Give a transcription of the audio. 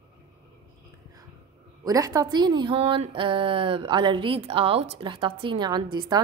وراح تعطيني هون على ال read out، راح تعطيني عندي.